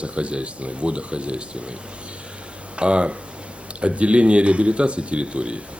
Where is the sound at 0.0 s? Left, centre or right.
Right.